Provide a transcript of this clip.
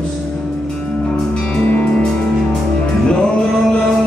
No, no, no.